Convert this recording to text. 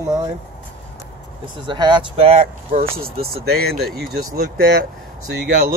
This is a hatchback versus the sedan that you just looked at. So you got a little